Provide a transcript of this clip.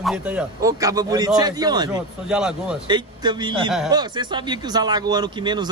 Bonito aí, ó. Ô, caba bonito, você é de onde? Junto, sou de Alagoas. Eita, menino. Ô, você sabia que os alagoanos que menos